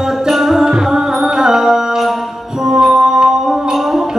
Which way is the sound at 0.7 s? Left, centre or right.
Centre.